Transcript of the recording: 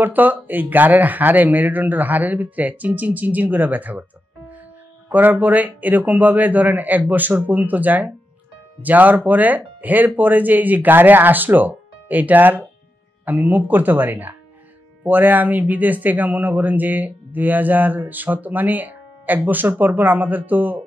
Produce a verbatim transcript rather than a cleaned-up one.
করতো এই গাড়ের হাড়ে, মেরুদণ্ডের হাড়ের ভিতরে চিনচিন চিনচিন করে ব্যথা করতো। করার পরে এরকমভাবে ধরেন এক বছর পর্যন্ত যায়। যাওয়ার পরে এরপরে যে এই যে গাড়ে আসলো, এটার আমি মুভ করতে পারি না। পরে আমি বিদেশ থেকে মনে করেন যে দুই হাজার শত মানে এক বছর পর পর আমাদের তো।